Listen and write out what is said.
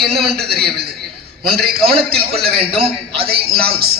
என்னவென்று தெரியவில்லை. ஒன்றை கவனத்தில் கொள்ள வேண்டும். அதை நாம்.